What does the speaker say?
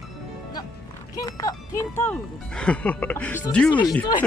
ケンタウロス。竜。